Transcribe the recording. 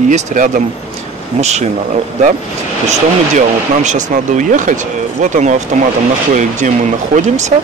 Есть рядом машина, да? То есть что мы делаем? Вот нам сейчас надо уехать. Вот оно автоматом находит, где мы находимся.